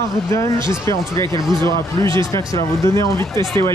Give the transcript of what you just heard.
J'espère en tout cas qu'elle vous aura plu. J'espère que cela vous donner envie de tester.